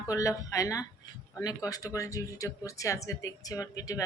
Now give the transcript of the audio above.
করলে হয় না, অনেক কষ্ট করে ডিউটিটা করছি। আজকে দেখছি আবার পেটে।